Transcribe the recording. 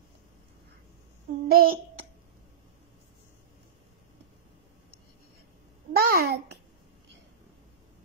Big. Bag.